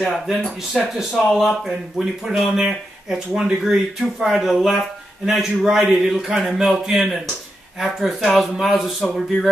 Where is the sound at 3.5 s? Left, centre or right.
Centre.